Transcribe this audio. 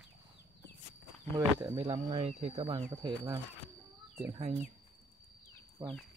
10 tới 15 ngày thì các bạn có thể làm tiến hành.